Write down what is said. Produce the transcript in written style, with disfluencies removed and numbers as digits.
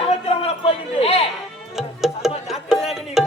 அமைச்சராக போகின்றேன். சர்வ ஜாக்கிரதையாக நீ.